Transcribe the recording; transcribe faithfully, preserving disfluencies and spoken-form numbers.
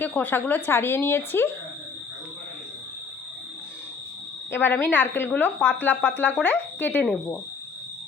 খোসাগুলো ছাড়িয়ে নিয়েছি। এবার আমি নারকেলগুলো পাতলা পাতলা করে কেটে নেব।